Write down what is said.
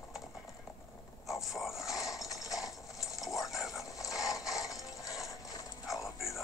Our Father, who art in heaven, hallowed be thy